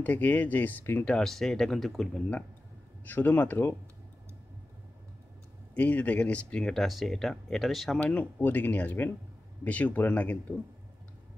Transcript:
থেকে যে স্প্রিংটা আসছে এটা কিন্তু খুলবেন না, শুধুমাত্র এই যে দেখেন স্প্রিং এটা আসছে, এটার সামান্য ওদিকে নিয়ে আসবেন, বেশি উপরে না কিন্তু।